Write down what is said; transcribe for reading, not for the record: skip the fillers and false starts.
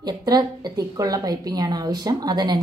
എത്ര തിക്കുള്ള പൈപ്പിംഗ് ആണ് ആവശ്യം അതിനനുസരിച്ച്.